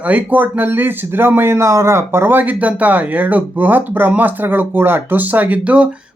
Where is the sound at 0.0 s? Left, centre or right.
Right.